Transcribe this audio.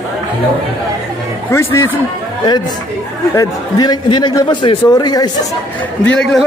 Hello? Quiz dito. Eds, hindi naglabas eh. Sorry guys. Hindi naglabas.